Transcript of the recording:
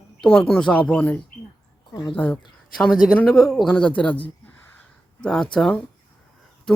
তোমার কোনো চাপ হওয়া নেই? যাই হোক, স্বামী যেখানে নেবে ওখানে যেতে রাজি। তো আচ্ছা।